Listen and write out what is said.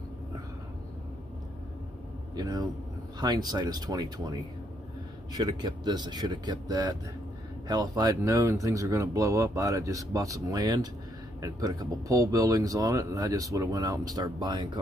You know, hindsight is 20/20. Should have kept this, I should have kept that. Hell, if I'd known things were going to blow up, I'd have just bought some land and put a couple pole buildings on it, and I just would have went out and started buying cars.